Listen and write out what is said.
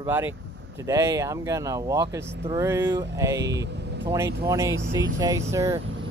Everybody. Today I'm gonna walk us through a 2020 Seachaser.